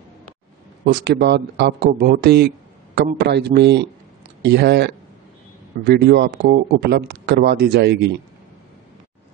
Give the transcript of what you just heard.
उसके बाद आपको बहुत ही कम प्राइस में यह वीडियो आपको उपलब्ध करवा दी जाएगी।